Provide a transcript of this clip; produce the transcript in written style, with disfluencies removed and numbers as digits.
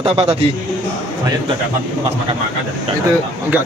Apa tadi? Saya sudah dapat pas makan-makan, jadi itu enggak.